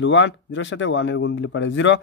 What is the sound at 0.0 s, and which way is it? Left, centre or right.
A man's voice, left.